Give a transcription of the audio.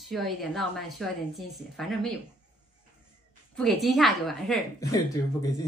需要一点浪漫，需要一点惊喜，反正没有，不给惊吓就完事儿。对，不给惊。